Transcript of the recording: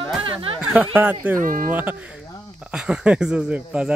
Eso se pasa.